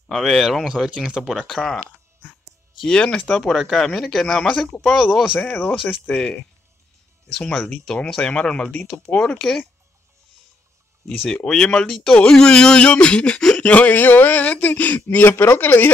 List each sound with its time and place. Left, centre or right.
0.1 s speech: centre
1.3 s speech: centre
6.0 s speech: centre
7.3 s speech: centre
11.2 s a man's voice: centre; by 15.9 s left